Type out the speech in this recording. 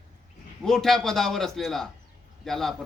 मोठ्या पदावर असलेला, ज्याला आपण.